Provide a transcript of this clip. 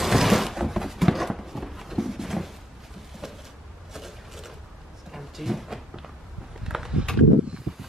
It's empty.